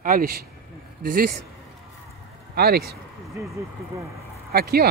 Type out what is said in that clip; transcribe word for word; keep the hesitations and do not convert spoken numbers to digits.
Alex, this is Alex. This is to go. Aqui, ó.